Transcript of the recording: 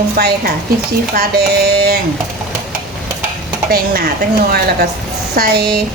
ลงไปค่ะพริกชี้ฟ้าแดง แต่งหน้าจักหน่อยแล้วก็ใส่